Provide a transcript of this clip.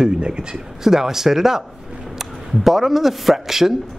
negative. So now I set it up. Bottom of the fraction.